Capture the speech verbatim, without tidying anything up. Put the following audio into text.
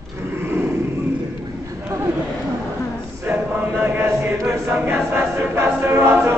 Step on the gas, give her some gas, faster, faster, auto.